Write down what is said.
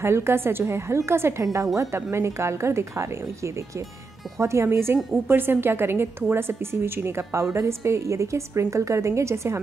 हल्का सा जो है हल्का सा ठंडा हुआ तब मैं निकाल कर दिखा रही हूँ। ये देखिए बहुत ही अमेजिंग। ऊपर से हम क्या करेंगे, थोड़ा सा पिसी हुई चीनी का पाउडर इस पर ये देखिए स्प्रिंकल कर देंगे, जैसे हम।